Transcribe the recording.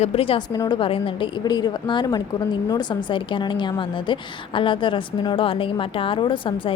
ഗബ്രി ജാസ്മിനോട് പറയുന്നുണ്ട്, ഇവിടെ 24 മണിക്കൂർ നിന്നോട് സംസാരിക്കാനാണ് ഞാൻ വന്നത്, അല്ലാതെ റസ്മിനോടോ അല്ലെങ്കിൽ മറ്റാരോടും സംസാരിക്കാൻ.